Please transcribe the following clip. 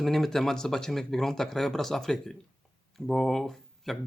Zmienimy temat, zobaczymy, jak wygląda krajobraz Afryki, bo jak